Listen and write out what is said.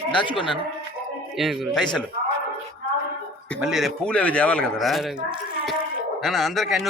దాచుకున్నాను పైసలు. మళ్ళీ రేపు పూలు అవి తేవాలి కదరా. సరే. నాన్న అందరికీ అన్ని.